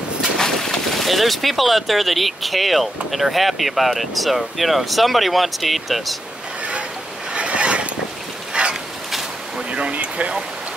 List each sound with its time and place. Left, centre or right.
0.4 s speech: centre
7.3 s mechanisms: right
8.5 s a sound: right
9.6 s speech: right